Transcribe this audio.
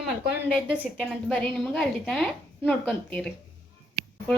ಮಲ್ಕೊಂಡೆದ್ದು ಸಿಗ್ತೇನಂತ ಬರ್ರಿ ನಿಮ್ಗೆ, ಅಲ್ಲಿ ತನಕ ನೋಡ್ಕೊಂತೀರಿ.